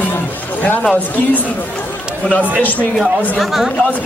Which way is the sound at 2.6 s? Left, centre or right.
Left.